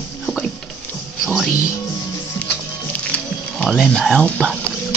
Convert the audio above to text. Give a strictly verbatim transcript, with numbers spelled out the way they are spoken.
Oké. Sorry. Alleen maar helpen.